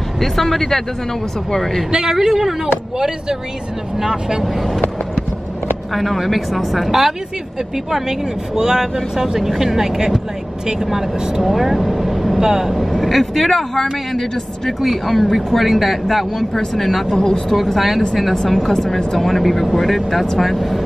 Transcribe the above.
There's somebody that doesn't know what Sephora is. Like, I really want to know what is the reason of not filming. I know, it makes no sense. Obviously, if people are making a fool out of themselves, then you can like take them out of the store. But if they're not harming and they're just strictly recording that one person and not the whole store, because I understand that some customers don't want to be recorded, that's fine.